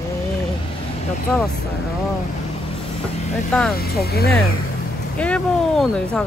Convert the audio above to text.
여쭤봤어요. 일단 저기는 일본 의사가